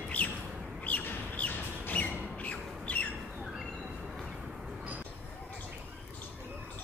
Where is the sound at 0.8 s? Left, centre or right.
Left.